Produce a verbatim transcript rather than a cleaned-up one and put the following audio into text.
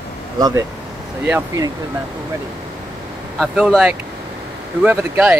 I love it. So yeah, I'm feeling good, man. I feel ready. I feel like whoever the guy